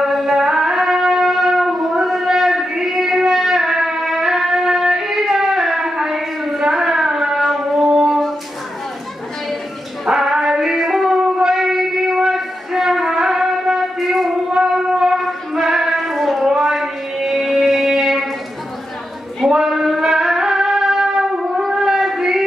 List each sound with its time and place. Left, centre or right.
0.0 s music: centre
6.6 s a sound: centre
10.0 s music: centre
11.6 s a sound: centre
12.4 s music: centre
13.9 s a sound: centre
14.5 s music: centre
15.1 s female singing: centre
16.4 s music: centre
19.4 s music: centre